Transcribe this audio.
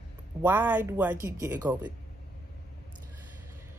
Why do I keep getting COVID?